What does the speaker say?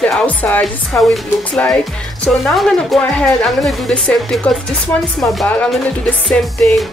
The outside, this is how it looks like. So now I'm gonna go ahead, I'm gonna do the same thing because this one is my bag. I'm gonna do the same thing.